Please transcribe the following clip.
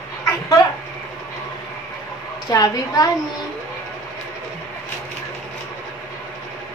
Chubby Bunny.